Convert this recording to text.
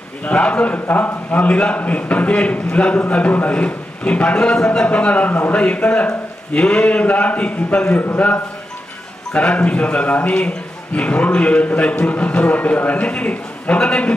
Problem 28 Milad-un Nabi ఉన్నది. ఈ పండుగల సందర్భంగా కూడా ఎక్కడ ఎలాంటి ఇబ్బంది లేకుండా కరెంట్ విషయంలో కానీ ఈ రోడ్లు ఎక్కడైతే గుంతలు పడ్డాయో అన్నింటినీ మొన్న నేను.